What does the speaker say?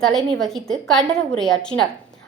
தலைமை வகித்து கண்டன உரையாற்றினார்.